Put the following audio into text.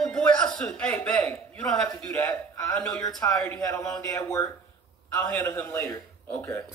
Boy, I should. Hey, Bang, you don't have to do that. I know you're tired. You had a long day at work. I'll handle him later. Okay.